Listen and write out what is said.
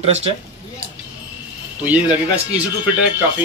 Trust है, तो ये लगेगा। इसकी easy to fit है, काफ़ी।